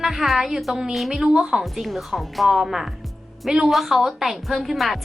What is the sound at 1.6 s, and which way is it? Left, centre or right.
A woman's voice, centre.